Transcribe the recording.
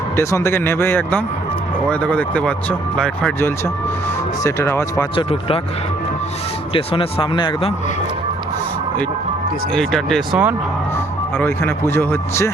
Station থেকে নেবেই একদম ওই দেখো দেখতে পাচ্ছ লাইট ফাইট জ্বলছে, সেটার আওয়াজ পাচ্ছ টুকটাক। স্টেশনের সামনে একদম এইটা স্টেশন, আর ওইখানে পুজো হচ্ছে।